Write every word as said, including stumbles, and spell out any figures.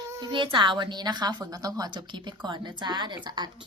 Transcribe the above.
พี่ๆจ๋าวันนี้นะคะ ฝนก็ต้องขอจบคลิปไปก่อนนะจ๊ะ เดี๋ยวจะอัดคลิป